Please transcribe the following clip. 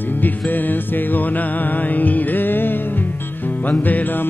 Indiferencia y donaire van de la